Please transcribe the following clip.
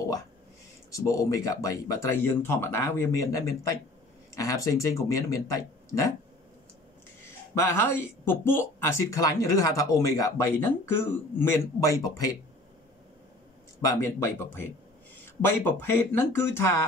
សម្បូរ Omega 3។ បើត្រីយើងធម្មតាវាមានដែរ មានតិច អាហារផ្សេងផ្សេងក៏មាន មានតិចណា។ បាទ ហើយពពួកអាស៊ីតខ្លាញ់ ឬហៅថា Omega 3 ហ្នឹង គឺមាន3ប្រភេទ។ បាទ មាន3ប្រភេទ 3ប្រភេទហ្នឹងគឺថា